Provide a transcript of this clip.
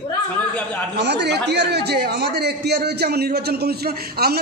আমাদের এখতিয়ার রয়েছে, আমাদের এখতিয়ার রয়েছে, আমার নির্বাচন কমিশনার। আপনার।